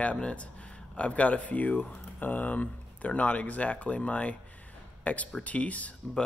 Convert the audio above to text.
Cabinets. I've got a few. They're not exactly my expertise, but.